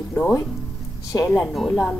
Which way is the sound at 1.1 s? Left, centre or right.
Left.